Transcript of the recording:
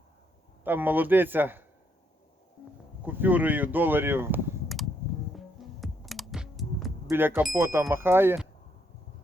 Там молодиця купюрою доларів біля капота махає.